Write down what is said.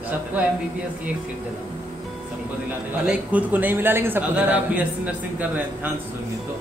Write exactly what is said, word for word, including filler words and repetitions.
सबको M B B S की एक सीट दिलाऊंगा। सबको दिला देगा। भले खुद को नहीं मिला लेकिन सबको। अगर आप B S C nursing कर रहे हैं, ध्यान से सुनिए, तो।